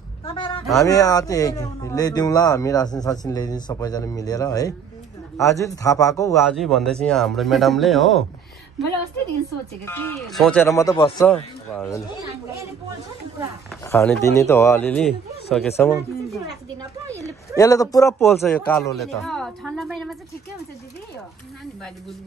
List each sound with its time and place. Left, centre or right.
0.2 s a man's voice: centre
6.5 s a man's voice: centre
9.8 s speech: centre
11.2 s a man's voice: centre
13.8 s a man's voice: centre
17.6 s a man's voice: centre